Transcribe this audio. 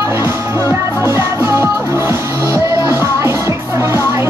Razzle dazzle, glitter eyes, big surprise.